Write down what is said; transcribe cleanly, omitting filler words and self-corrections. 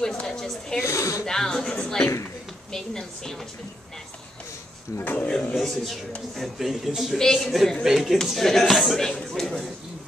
That just tears people down. It's like making them a sandwich with nasty And bacon strips. And bacon strips. And bacon strips. And bacon strips. Bacon strips.